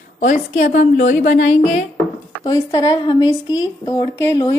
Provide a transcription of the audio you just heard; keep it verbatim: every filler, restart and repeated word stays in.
और इसकी अब हम लोई बनाएंगे। तो इस तरह हमें इसकी तोड़ के लोई।